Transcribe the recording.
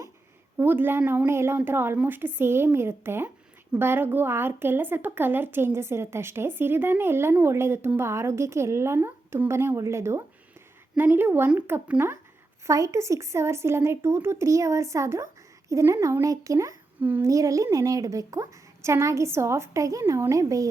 ಊದ್ಲ ನವಣೆ ಎಲ್ಲ ಒಂಥರ ಆಲ್ಮೋಸ್ಟ್ ಸೇಮ್ ಇರುತ್ತೆ. ಬರಗು ಆರ್ಕೆಲ್ಲ ಸ್ವಲ್ಪ ಕಲರ್ ಚೇಂಜಸ್ ಇರುತ್ತೆ ಅಷ್ಟೇ. ಸಿರಿಧಾನ್ಯ ಎಲ್ಲನೂ ಒಳ್ಳೆಯದು, ತುಂಬ ಆರೋಗ್ಯಕ್ಕೆ ಎಲ್ಲನೂ ತುಂಬಾ ಒಳ್ಳೆಯದು. ನಾನಿಲ್ಲಿ 1 ಕಪ್ನ 5 to 6 hours ಇಲ್ಲಾಂದರೆ 2 to 3 hours ಆದರೂ ಇದನ್ನು ನವಣೆ ಅಕ್ಕಿನ ನೀರಲ್ಲಿ ನೆನೆ ಇಡಬೇಕು. ಚೆನ್ನಾಗಿ ಸಾಫ್ಟಾಗಿ ನವಣೆ ಬೇಯುತ್ತೆ.